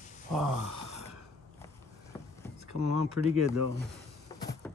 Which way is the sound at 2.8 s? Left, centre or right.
Right.